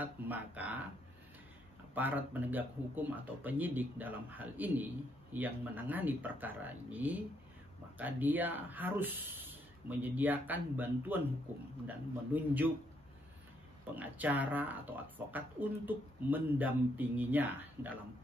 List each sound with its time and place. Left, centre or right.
0.0 s speech: centre
2.0 s speech: centre
12.4 s speech: centre
13.9 s speech: centre